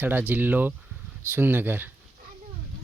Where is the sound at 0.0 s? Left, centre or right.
Right.